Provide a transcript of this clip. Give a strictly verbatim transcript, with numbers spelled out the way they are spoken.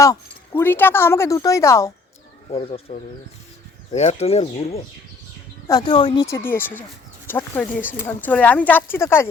কুড়ি টাকা আমাকে দুটোই দাও। পরে দশ টাকা দেবো। এই একটা নিয়ে আর ঘুরবো। তুই ওই নিচে দিয়ে এসে যাও, ঝট করে দিয়ে এসে যাও। আমি চলে আমি যাচ্ছি তো কাজে।